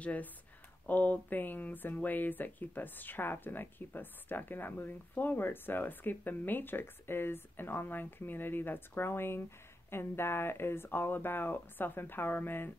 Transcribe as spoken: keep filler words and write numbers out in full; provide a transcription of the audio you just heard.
Just old things and ways that keep us trapped and that keep us stuck and not moving forward. So Escape the Matrix is an online community that's growing and that is all about self-empowerment.